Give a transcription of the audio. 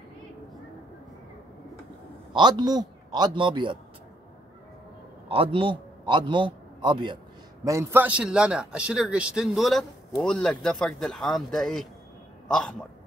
عظمه عظم أبيض، عظمه عظمه أبيض. ما ينفعش اللي أنا اشيل الريشتين دولت وأقول لك ده فرد الحمام ده إيه؟ أحمر.